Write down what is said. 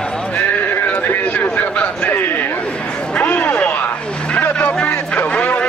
Et mesdames et messieurs, c'est reparti pour le top 8. Voyons.